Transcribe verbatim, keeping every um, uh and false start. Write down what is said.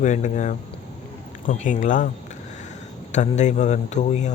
வேண்டுங்க. ஓகேங்களா? தந்தை, மகன், தூய.